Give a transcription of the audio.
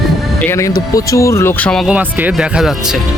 এখানে কিন্তু প্রচুর লোক সমাগম আজকে দেখা যাচ্ছে।